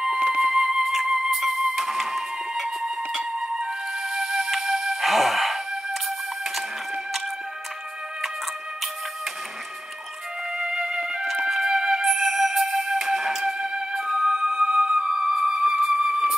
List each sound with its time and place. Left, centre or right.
0.0 s music: centre
10.6 s music: centre